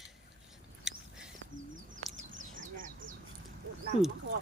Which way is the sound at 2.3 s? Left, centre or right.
Right.